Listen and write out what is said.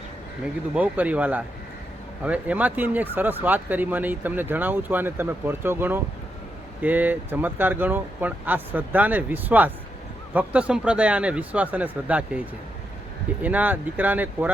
મેં કીધું બહુ કરી વાલા. હવે એમાંથી એની એક સરસ વાત કરી મને, એ તમને જણાવું છું. આને તમે પરચો ગણો કે ચમત્કાર ગણો, પણ આ શ્રદ્ધા અને વિશ્વાસ, ભક્ત સંપ્રદાય આને વિશ્વાસ અને શ્રદ્ધા કહે છે કે એના દીકરાને કોરા.